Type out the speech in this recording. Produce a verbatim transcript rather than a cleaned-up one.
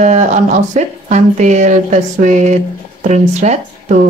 On off switch until the switch turns red to.